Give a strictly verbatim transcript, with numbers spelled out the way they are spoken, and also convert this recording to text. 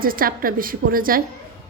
চাপটা বেশি পড়ে যায়।